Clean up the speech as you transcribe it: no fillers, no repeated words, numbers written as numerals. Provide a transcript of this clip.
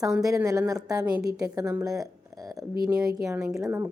സൗന്ദര്യം നിലനിർത്താൻ വേണ്ടിയിട്ടൊക്കെ നമ്മൾ വിനിയോഗിക്കുകയാണെങ്കിൽ നമുക്ക്.